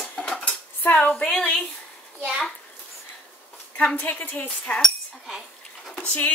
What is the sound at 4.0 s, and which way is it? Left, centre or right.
Speech, left.